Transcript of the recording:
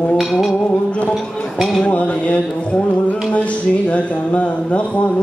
وجوههم وليدخلوا المسجد كما دخلوه.